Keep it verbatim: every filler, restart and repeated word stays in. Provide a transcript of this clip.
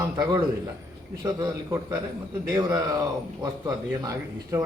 ತಗೊಳ್ಳುವುದಿಲ್ಲ, ವಿಶ್ವಾಸದಲ್ಲಿ ಕೊಡ್ತಾರೆ. ಮತ್ತು ದೇವರ ವಸ್ತು ಅದು ಏನಾಗಲಿ ಇಷ್ಟ.